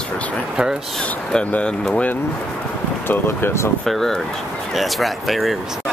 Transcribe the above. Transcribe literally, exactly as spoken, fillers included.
First, right? Paris, and then the Wynn to look at some Ferraris. That's right, Ferraris.